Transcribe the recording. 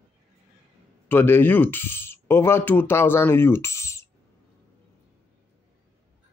To the youths, over 2,000 youths.